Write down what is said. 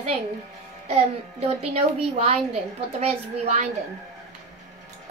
Thing, there would be no rewinding, but there is rewinding.